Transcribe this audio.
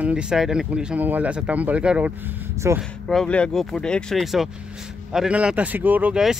Decide ani kung di siya mawala sa tambal karon. So probably I go for the X-ray. So ari na lang ta siguro, guys.